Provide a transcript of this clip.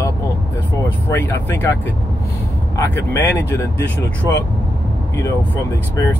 Up on as far as freight. I think I could manage an additional truck, you know, from the experience.